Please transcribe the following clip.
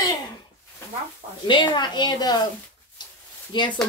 Then I end up getting some.